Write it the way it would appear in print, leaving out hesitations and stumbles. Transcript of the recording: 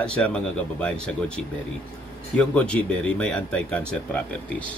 Siya, mga kababayan, sa goji berry. Yung goji berry may anti-cancer properties.